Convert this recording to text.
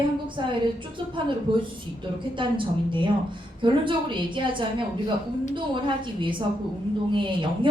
한국 사회를 축소판으로 보여줄 수 있도록 했다는 점인데요. 결론적으로 얘기하자면 우리가 운동을 하기 위해서 그 운동의 영역